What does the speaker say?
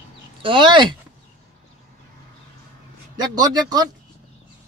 เอ้ย อย่ากด อย่ากด